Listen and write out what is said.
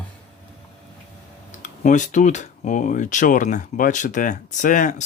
Ось тут о, чорне, бачите, це.